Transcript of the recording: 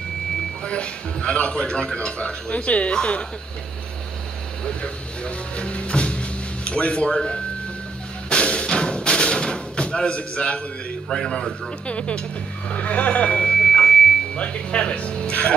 Okay. I'm not quite drunk enough, actually. Wait for it. That is exactly the right amount of drunk. Like a chemist.